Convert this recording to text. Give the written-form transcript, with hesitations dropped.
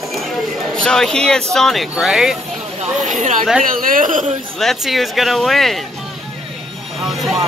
So he is Sonic, right? Oh God, I'm gonna lose. Let's see who's gonna win. Oh,